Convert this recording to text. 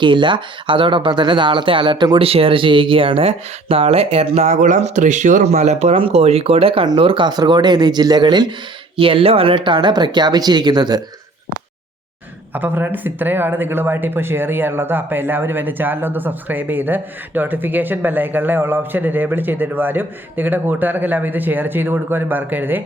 അതോടൊപ്പം തന്നെ നാളത്തെ അലർട്ടും കൂടി ഷെയർ ചെയ്യുകയാണ്. നാളെ എറണാകുളം, തൃശ്ശൂർ, മലപ്പുറം, കോഴിക്കോട്, കണ്ണൂർ, കാസർഗോഡ് എന്നീ ജില്ലകളിൽ യെല്ലോ അലർട്ടാണ് പ്രഖ്യാപിച്ചിരിക്കുന്നത്. അപ്പോൾ ഫ്രണ്ട്സ്, ഇത്രയുമാണ് നിങ്ങളുമായിട്ട് ഇപ്പോൾ ഷെയർ ചെയ്യാനുള്ളത്. അപ്പോൾ എല്ലാവരും എന്റെ ചാനലൊന്ന് സബ്സ്ക്രൈബ് ചെയ്ത് നോട്ടിഫിക്കേഷൻ ബെല്ലൈക്കണിലെ all option enable ചെയ്തിടുവാനും നിങ്ങളുടെ കൂട്ടുകാർക്കെല്ലാം ഇത് ഷെയർ ചെയ്ത് കൊടുക്കുവാനും മറക്കരുത്.